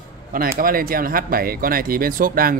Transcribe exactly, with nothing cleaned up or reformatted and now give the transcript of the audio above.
Con này các bác lên cho em là hát bảy. Con này thì bên shop đang.